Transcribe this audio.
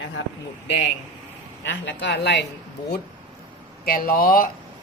นะครับ หมุดแดง นะแล้วก็ไล่บูท แกนล้อ